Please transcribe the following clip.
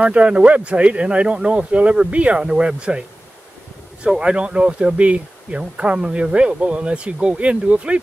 Aren't on the website, and I don't know if they'll ever be on the website. So I don't know if they'll be, you know, commonly available unless you go into a flea